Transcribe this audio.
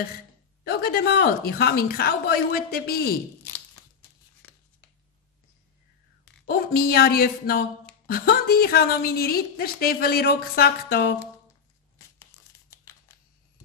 Schaut mal, ich habe meinen Cowboy-Hut dabei. Und Mia ruft noch: Und ich habe noch meine Ritterstiefel im Rucksack da.